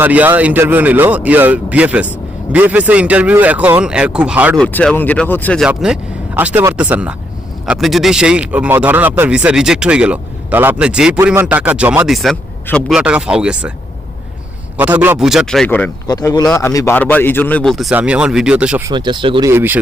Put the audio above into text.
Interview নিল, VFS এ interview এখন খুব হার্ড হচ্ছে এবং যেটা হচ্ছে যে আপনি আসতে পারতেছেন না। আপনি যদি সেই ধরেন আপনার ভিসা রিজেক্ট হয়ে গেল, তাহলে আপনি যেই পরিমাণ টাকা জমা দিছেন সবগুলো টাকা ফাও গেছে। কথাগুলো বোঝার ট্রাই করেন। কথাগুলো আমি বারবার এই জন্যই বলতেছি, আমি আমার ভিডিওতে সবসময় চেষ্টা করি এই বিষয়।